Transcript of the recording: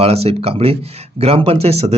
बाळासाहेब कांबळे, ग्रामपंचायत सदस्य.